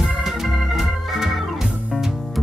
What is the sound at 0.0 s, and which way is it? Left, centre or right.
Organ, centre.